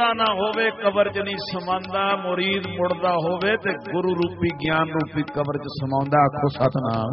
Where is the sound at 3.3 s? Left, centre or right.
Centre.